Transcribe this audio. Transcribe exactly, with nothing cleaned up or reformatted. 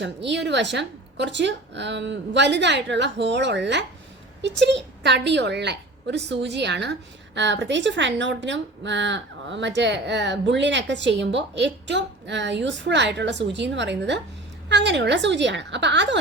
ഈ ഒരു വശം കുറച്ച് ഉം, വലുതായിട്ടുള്ള ഹോളുള്ള ഇച്ചിരി തടിയുള്ള ഒരു സൂചിയാണ്. ആ, പ്രത്യേകിച്ച് ഫ്രണ്ട് നോട്ടിനും മറ്റേ ബുള്ളിനൊക്കെ ചെയ്യുമ്പോൾ ഏറ്റവും യൂസ്ഫുൾ ആയിട്ടുള്ള സൂചി എന്ന് പറയുന്നത് അങ്ങനെയുള്ള സൂചിയാണ്. അപ്പോൾ അത്.